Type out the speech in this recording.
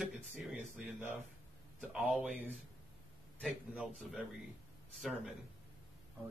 Took it seriously enough to always take notes of every sermon.